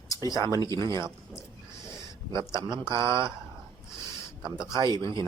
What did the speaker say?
อีสานมันนี่กินนี่ครับ แบบตำลำคา ตำตะไคร้เป็นที่